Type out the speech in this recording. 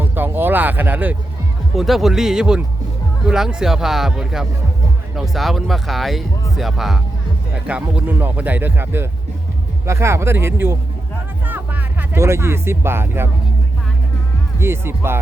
ตองออร่าขนาดเลย พุ่นถ้าพุ่นลี่ญี่ปุ่นอยู่หลังเสื้อผ้าพุ่นครับ น้องสาวเพิ่นมาขายเสื้อผ้านะครับมาอุดหนุนน้องเพิ่นได้เด้อครับเด้อ ราคาบ่ทันเห็นอยู่ ตัวละ 20 บาทค่ะ ตัวละ 20 บาทครับ 20 บาท